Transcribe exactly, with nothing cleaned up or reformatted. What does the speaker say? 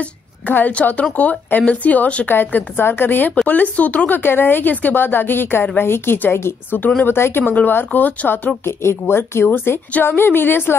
घायल छात्रों को एमएलसी और शिकायत का इंतजार कर रही है। पुलिस सूत्रों का कहना है कि इसके बाद आगे की कार्यवाही की जाएगी। सूत्रों ने बताया कि मंगलवार को छात्रों के एक वर्ग की ओर से जामिया मिलिया।